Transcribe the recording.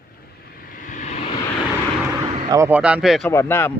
เอามาผ่อด้านเพเขาว่าน้ำ